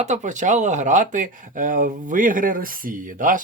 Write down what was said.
Почало грати в ігри Росії. Да?